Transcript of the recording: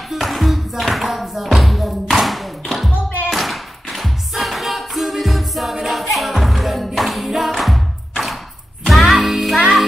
Open. Slap, slap.